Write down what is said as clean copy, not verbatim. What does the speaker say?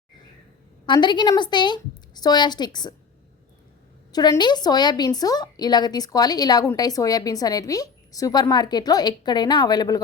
అందరికీ నమస్తే. Soya sticks చూడండి, సోయా బీన్స్ ఇలాగ తీసుకోవాలి. ఇలాగ ఉంటాయి సోయా బీన్స్ అనేవి. సూపర్ మార్కెట్లో ఎక్కడైనా అవైలబుల్గా.